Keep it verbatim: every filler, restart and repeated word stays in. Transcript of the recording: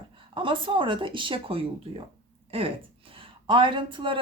Ama sonra da işe koyul diyor. Evet. Ayrıntılara.